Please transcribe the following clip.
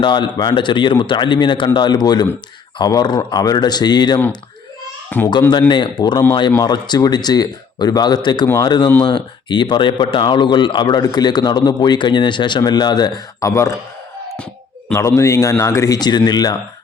വേണ്ട ചെറിയൊരു മുത്തഅല്ലിമീനെ കണ്ടാൽ പോലും അവർ അവരുടെ ശരീരം, മുഖം തന്നെ പൂർണ്ണമായും മറച്ചു പിടിച്ച് ഒരു ഭാഗത്തേക്ക് മാറി നിന്ന് ഈ പറയപ്പെട്ട ആളുകൾ അവിടെ അടുക്കിലേക്ക് നടന്നു പോയി കഴിഞ്ഞതിന് ശേഷമല്ലാതെ അവർ നടന്നു നീങ്ങാൻ ആഗ്രഹിച്ചിരുന്നില്ല.